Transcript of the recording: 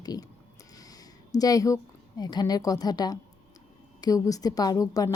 কি। যাই হোক, এখানের কথাটা কেউ বুঝতে পারুক বা না।